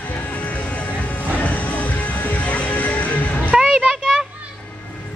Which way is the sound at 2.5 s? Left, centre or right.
Left.